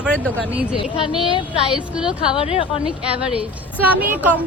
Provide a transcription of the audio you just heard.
খাবারের দোকান এই যে এখানে প্রাইসগুলো খাবারের অনেক অ্যাভারেজ। সো আমি কম।